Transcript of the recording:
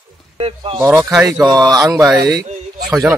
Borok khai ko ang bai soi jona.